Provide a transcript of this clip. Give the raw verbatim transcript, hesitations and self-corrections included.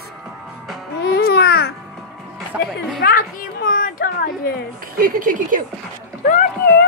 Mwah. This is Rocky montages. Q, Q, Q, Q, Q. Rocky.